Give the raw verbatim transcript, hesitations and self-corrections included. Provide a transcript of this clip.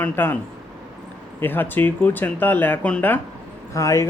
అంటాను. ఇహ చీకు చింత లేకుండా హాయిగా.